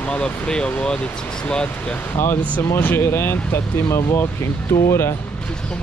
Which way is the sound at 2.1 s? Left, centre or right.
Left.